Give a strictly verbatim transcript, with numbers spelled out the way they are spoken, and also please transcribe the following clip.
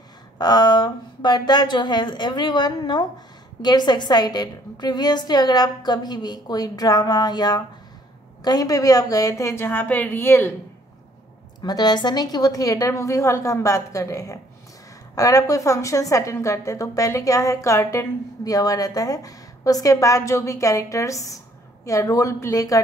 पर्दा जो है, everyone no gets excited. Previously अगर आप कभी भी कोई ड्रामा या कहीं पे भी आप गए थे जहाँ पे रियल, मतलब ऐसा नहीं कि वो theatre movie hall का हम बात कर रहे हैं, अगर आप कोई फंक्शन अटेंड करते हैं तो पहले क्या है, कर्टन दिया हुआ रहता है, उसके बाद जो भी कैरेक्टर्स या रोल प्ले कर।